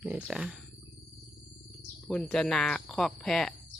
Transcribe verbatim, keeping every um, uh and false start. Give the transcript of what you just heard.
นี่จ้ะ พุ่นจะนาคอกแพะ